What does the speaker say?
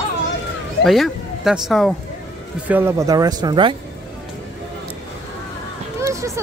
But yeah, that's how we feel about the restaurant, right? It was just a